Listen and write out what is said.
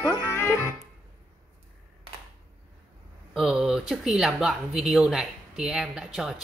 Trước khi làm đoạn video này thì em đã cho.